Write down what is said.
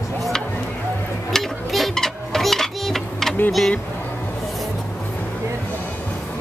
Beep, beep, beep, beep. Beep, beep.